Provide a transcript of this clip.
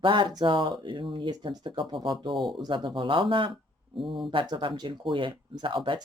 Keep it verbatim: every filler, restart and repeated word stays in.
Bardzo jestem z tego powodu zadowolona. Bardzo Wam dziękuję za obecność.